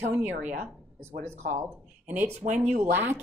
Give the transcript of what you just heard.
Ketonuria is what it's called, and it's when you lack